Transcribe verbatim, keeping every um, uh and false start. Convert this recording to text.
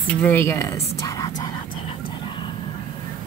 Vegas. Ta-da, ta-da, ta-da, ta-da.